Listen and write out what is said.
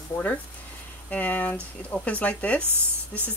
Border, and it opens like this. This is